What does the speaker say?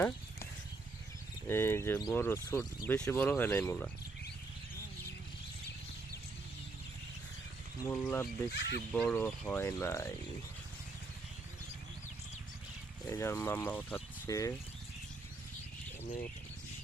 এই যে বড় ছোট, বেশি বড় হয় নাই মূলা, মূলা বেশি বড় হয় নাই। এই যে মামা উঠাচ্ছে, আমি উঠাচ্ছি।